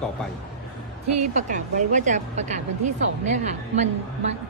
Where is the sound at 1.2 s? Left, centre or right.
Right.